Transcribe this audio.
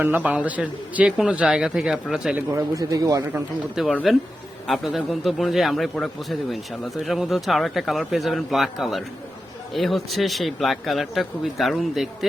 না, বাংলাদেশের যে কোনো জায়গা থেকে আপনারা চাইলে ঘরে বসে থেকে অর্ডার কনফার্ম করতে পারবেন। আপনাদের গন্তব্য অনুযায়ী আমরাই প্রোডাক্ট পৌঁছে দেবো ইনশাআল্লাহ। তো এটার মধ্যে হচ্ছে আরো একটা কালার পেয়ে যাবেন, ব্ল্যাক কালার। এই হচ্ছে সেই ব্ল্যাক কালারটা, খুবই দারুণ দেখতে।